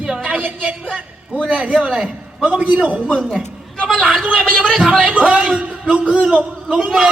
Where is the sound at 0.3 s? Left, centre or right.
Right.